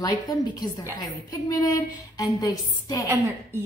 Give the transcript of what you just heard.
Like them because they're highly pigmented and they stay. And they're